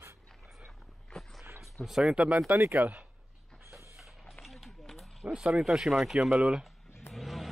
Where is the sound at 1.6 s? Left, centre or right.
Centre.